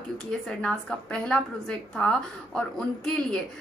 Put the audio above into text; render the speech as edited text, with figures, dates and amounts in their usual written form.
क्योंकि ये सिडनाज का पहला प्रोजेक्ट था और उनके लिए।